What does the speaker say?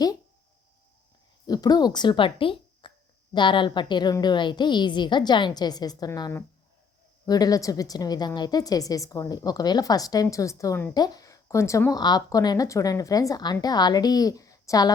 ఇప్పుడు ఉక్సులు పట్టి దారాలు పట్టి రెండు అయితే ఈజీగా జాయింట్ చేసేస్తున్నాను. వీడియోలో చూపించిన విధంగా అయితే చేసేసుకోండి. ఒకవేళ ఫస్ట్ టైం చూస్తూ ఉంటే కొంచెము ఆపుకొనైనా చూడండి ఫ్రెండ్స్. అంటే ఆల్రెడీ చాలా.